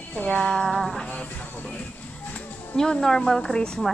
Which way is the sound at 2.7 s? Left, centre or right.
Centre.